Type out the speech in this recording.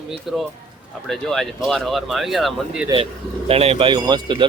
મિત્રો, આપણે જો આજે સવાર સવારમાં આવી ગયા હતા મંદિરે. ત્રણેય ભાઈઓ મસ્ત.